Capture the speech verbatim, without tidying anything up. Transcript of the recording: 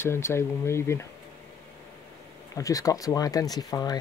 Turntable moving. I've just got to identify.